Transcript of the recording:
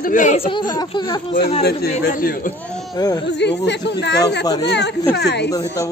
Do mês, a funcionária do mês ali. Os vídeos secundários é tudo ela que faz.